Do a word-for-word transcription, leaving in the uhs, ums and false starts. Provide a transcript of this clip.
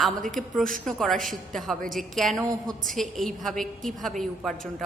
আমাদেরকে প্রশ্ন করা শিখতে হবে যে কেন হচ্ছে এইভাবে, কিভাবে এই উপার্জনটা।